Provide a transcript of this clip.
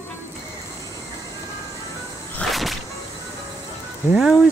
いや、美味。